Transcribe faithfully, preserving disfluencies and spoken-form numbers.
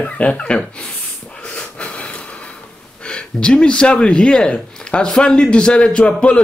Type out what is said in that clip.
Jimmy Savile here has finally decided to apologize.